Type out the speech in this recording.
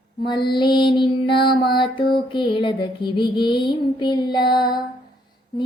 ಮಲ್ಲೆ ನಿನ್ನ ಮಾತು ಕೇಳದ ಕಿವಿಗೆ ಇಂಪಿಲ್ಲ.